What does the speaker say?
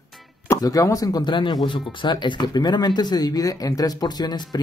Lo que vamos a encontrar en el hueso coxal es que primeramente se divide en tres porciones.